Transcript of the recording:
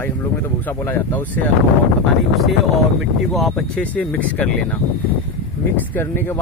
भाई हम लोग में तो भूसा बोला जाता है उससे, और पता नहीं उससे, और मिट्टी को आप अच्छे से मिक्स कर लेना। मिक्स करने के बाद।